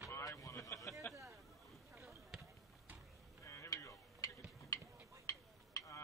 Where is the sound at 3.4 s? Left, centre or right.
Left.